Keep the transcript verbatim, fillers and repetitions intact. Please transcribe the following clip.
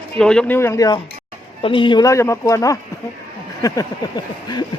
โยยกนิ้วอย่างเดียว ตอนนี้หิวแล้วอย่ามากวนเนาะ